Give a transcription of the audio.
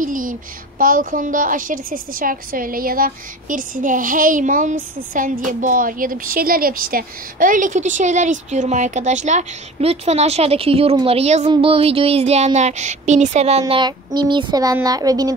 Bileyim, balkonda aşırı sesli şarkı söyle ya da birisine "Hey, mal mısın sen?" diye bağır ya da bir şeyler yap işte. Öyle kötü şeyler istiyorum arkadaşlar. Lütfen aşağıdaki yorumları yazın bu videoyu izleyenler, beni sevenler, Mimi'yi sevenler ve benim